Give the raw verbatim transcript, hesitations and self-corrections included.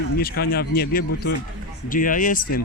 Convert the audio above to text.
Mieszkania w niebie, bo to gdzie ja jestem.